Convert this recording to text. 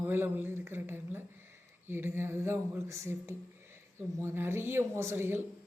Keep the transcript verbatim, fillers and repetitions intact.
Available இருக்கிற டைமில் எடுங்க, அதுதான் உங்களுக்கு சேஃப்டி. நிறைய மோசடிகள்.